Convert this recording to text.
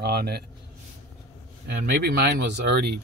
On it. And maybe mine was already